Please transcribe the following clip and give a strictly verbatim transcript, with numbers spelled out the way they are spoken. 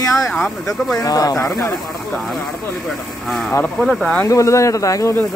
ആ ഇതൊക്കെ പോയി. അടപ്പല്ല, ടാങ്ക് വലുതായിട്ട് ടാങ്ക് നോക്കി.